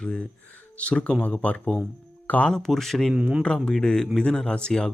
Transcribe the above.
சுருக்கமாக பார்ப்போம். காலபுருஷனின் மூன்றாம் வீடு மிதுன ராசியாகும்.